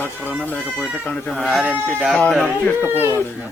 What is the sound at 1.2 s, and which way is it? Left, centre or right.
Speech, centre.